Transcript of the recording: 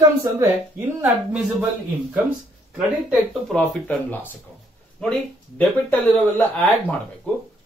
Incomes ಅಂದ್ರೆ inadmissible incomes credited to profit and loss account. ನೋಡಿ, debit ಅಲ್ಲಿರೋವೆಲ್ಲ add ಮಾಡಬೇಕು.